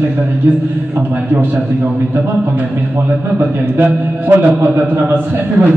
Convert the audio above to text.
Tilaklaringiz amalga oshadi degan umiddaman. Qolgan mehmonlar bilan birgalikda qo'llab-quvvatlab turamiz. Happy.